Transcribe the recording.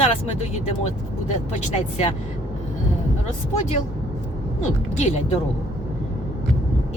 Зараз ми доїдемо, почнеться розподіл, ну, ділять дорогу.